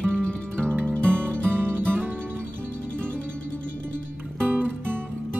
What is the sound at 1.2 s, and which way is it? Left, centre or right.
Music, right.